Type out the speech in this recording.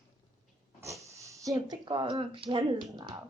Я такого взагалі не знав.